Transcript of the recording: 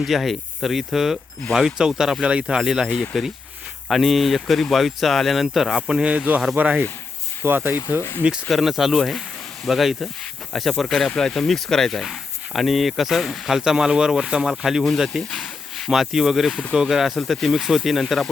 जे आहे तर इथं 22चा उतार आपल्याला इथं आलेला आहे एकरी. आणि एकरी 22चा आल्यानंतर आपण हे जो हरभरा आहे तो आता इथं मिक्स करणं चालू आहे. बघा, इथं अशा प्रकारे आपल्याला इथं मिक्स करायचं आहे. आणि कसं खालचा माल वर, वरचा माल खाली होऊन जाते. माती वगैरे फुटकं वगैरे असेल तर ती मिक्स होते. नंतर आपण.